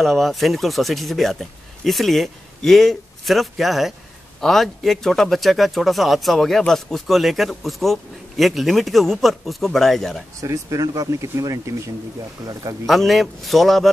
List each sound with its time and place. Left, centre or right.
0.0 s speech: centre
10.4 s speech: right
12.8 s speech: centre